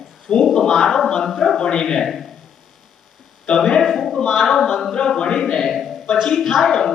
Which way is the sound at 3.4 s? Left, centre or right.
Centre.